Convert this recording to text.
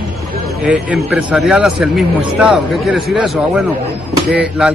Empresarial hacia el mismo Estado. ¿Qué quiere decir eso? Ah, bueno, que la